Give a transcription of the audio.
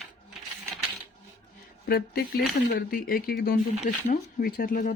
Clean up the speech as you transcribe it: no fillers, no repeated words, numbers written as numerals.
प्रत्येक लेसनवरती एक एक, दोन दोन प्रश्न विचारला जातो.